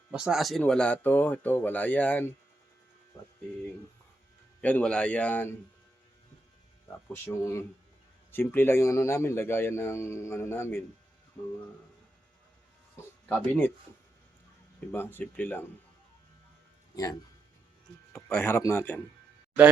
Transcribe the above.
Basta as in wala to, ito wala yan. Pati yan, wala yan. Tapos yung simple lang yung ano namin, lagayan ng ano namin, mga cabinet. Diba? Simple lang. Yan. Harap natin.